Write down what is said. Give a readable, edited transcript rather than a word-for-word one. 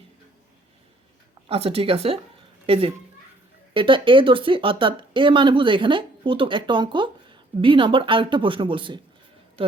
আচ্ছা ঠিক আছে, এই যে এটা এ ধরছি, অর্থাৎ এ মানে বোঝায় এখানে প্রথম একটা অঙ্ক, বি নাম্বার আরেকটা প্রশ্ন বলছে। তো।